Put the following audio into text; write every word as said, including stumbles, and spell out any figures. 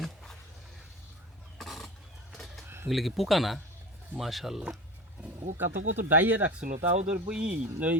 এগুলো কি পোকা না? মাশাল্লাহ। ও কত কত ডাইয়ে রাখছিল, তাও তোর ই।